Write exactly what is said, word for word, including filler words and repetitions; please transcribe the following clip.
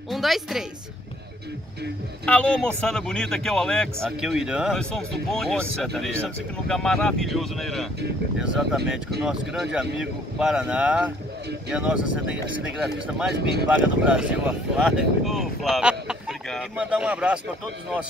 Um, dois, três. Alô, moçada bonita, aqui é o Alex. Aqui é o Irã. Nós somos do Bonde Sertanejo, estamos aqui num lugar maravilhoso, né, Irã? Exatamente, com o nosso grande amigo Paraná e a nossa cinegrafista mais bem paga do Brasil, a Flávia. Ô, Flávia, obrigado. E mandar um abraço para todos os nossos